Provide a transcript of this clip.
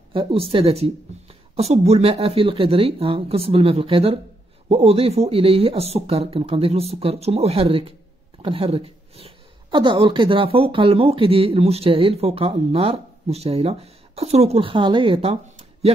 أستاذتي. أصب الماء في القدر، كنصب الماء في القدر وأضيف إليه السكر، كنبقى نضيف له السكر، ثم أحرك، كنبقى نحرك. أضع القدر فوق الموقد المشتعل، فوق النار المشتعلة. أترك الخليط.